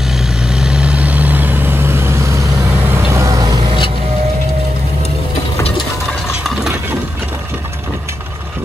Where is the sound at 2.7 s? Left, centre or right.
Right.